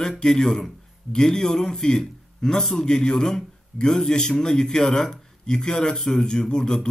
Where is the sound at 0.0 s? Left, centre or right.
Centre.